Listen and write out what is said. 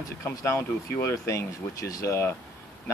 It comes down to a few other things, which is not